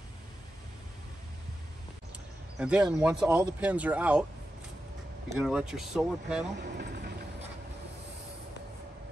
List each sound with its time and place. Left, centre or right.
2.6 s speech: centre
5.3 s speech: centre
6.5 s vehicle: right